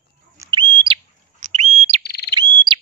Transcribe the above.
(no speech)